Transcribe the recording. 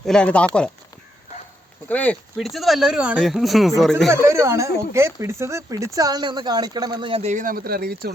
ഇല്ല, അതിന്റെ താക്കോല. പിടിച്ചത് വല്ലവരുമാണ്. സോറി. പിടിച്ചത് വല്ലവരുമാണ്. ഓക്കെ, പിടിച്ച ആളിനെ ഒന്ന് കാണിക്കണമെന്ന് ഞാൻ ദേവി നാമത്തിൽ അറിയിച്ചു.